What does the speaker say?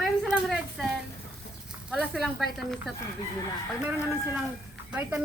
Meron silang red cell, wala silang vitamins sa tubig nila. Pag meron naman silang vitamin